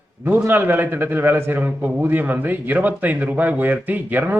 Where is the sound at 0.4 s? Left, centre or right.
Right.